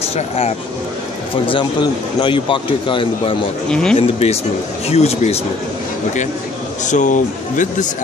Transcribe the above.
Extra app. For example, now you parked your car in Dubai Mall, in the basement, huge basement. Okay, so with this